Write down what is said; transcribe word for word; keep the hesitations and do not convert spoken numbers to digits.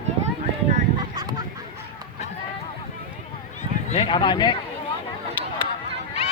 เมกเอาหน่อยเมก